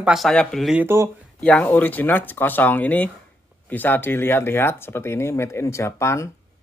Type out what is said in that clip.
Pas saya beli itu yang original kosong. Ini bisa dilihat-lihat seperti ini, made in Japan.